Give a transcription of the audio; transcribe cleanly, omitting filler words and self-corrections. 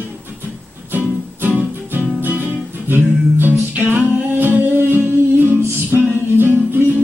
Blue sky smiling at me.